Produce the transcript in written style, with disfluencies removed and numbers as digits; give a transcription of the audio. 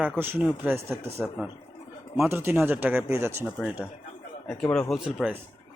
আকর্ষণীয় প্রাইস থাকতেছে আপনার, মাত্র 3000 টাকায় পেয়ে যাচ্ছেন আপনার এটা, একেবারে হোলসেল প্রাইস।